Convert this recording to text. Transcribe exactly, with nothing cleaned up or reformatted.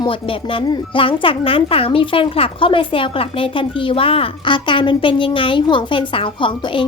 หมดแบบนั้น หลังจากนั้นต่างมีแฟนคลับเข้ามาแซวกลับในทันทีว่า อาการมันเป็นยังไงห่วงแฟนสาวของตัวเอง